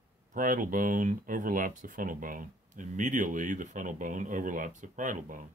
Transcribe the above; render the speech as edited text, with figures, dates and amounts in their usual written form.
Parietal bone overlaps the frontal bone, and medially the frontal bone overlaps the parietal bone.